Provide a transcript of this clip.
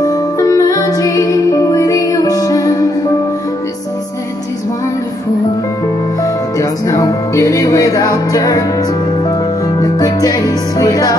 I'm merging with the ocean. The sunset is wonderful. There's no beauty without dirt, no good days without.